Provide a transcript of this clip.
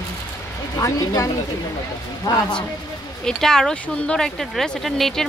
আচ্ছা, এটা আরো সুন্দর একটা ড্রেস, এটা নেটের।